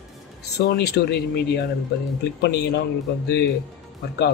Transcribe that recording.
Sony storage மீடியான்னு பார்த்தீங்கன்னா click பண்ணிங்கன்னா உங்களுக்கு வந்து ஒர்க் ஆகும்.